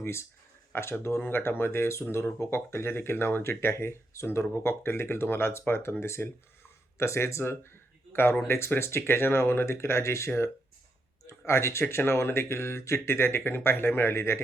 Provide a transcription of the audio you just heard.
20 अशा दोन गटामध्ये सुंदर उर्फ कॉकटेलच्या देखील नावाची चिठ्ठी आहे. सुंदर उर्फ कॉकटेल देखील तुम्हाला आज पळताना दिसेल. तसेच कारुंड एक्सप्रेस चिक्क्याच्या नावानं देखील, अजित शेठच्या नावानं देखील चिठ्ठी त्या ठिकाणी पाहायला मिळाली. त्या.